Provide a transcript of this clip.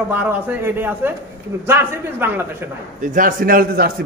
12 আছে, এটাই আছে, কিন্তু জার্সি বীজ বাংলাদেশে নাই। জার্সি না হলে তো জার্সি।